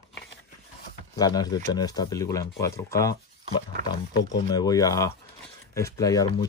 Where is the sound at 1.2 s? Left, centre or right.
Centre.